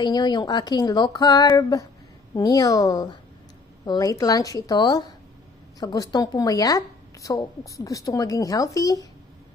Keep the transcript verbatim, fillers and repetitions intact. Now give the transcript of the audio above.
Inyo yung aking low carb meal. Late lunch ito. So gustong pumayat, so gustong maging healthy.